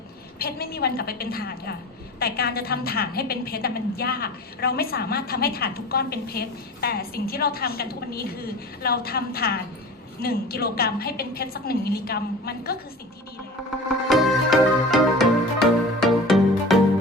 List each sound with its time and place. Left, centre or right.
0.3 s a woman's voice: left
14.1 s music: centre